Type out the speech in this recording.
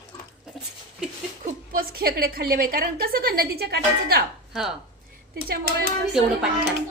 खूपच खेकडे खाल्ले बाई, कारण कसं का नदीच्या काठाचं गाव. हा. त्याच्यामुळे तेवढं पाणी टाक.